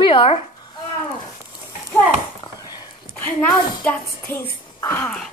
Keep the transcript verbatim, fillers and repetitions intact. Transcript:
We are. Oh. But now that's taste. Ah.